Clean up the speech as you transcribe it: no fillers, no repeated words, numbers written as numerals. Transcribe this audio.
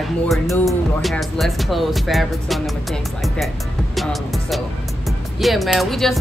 More nude or has less clothes, fabrics on them and things like that. So yeah, man, we just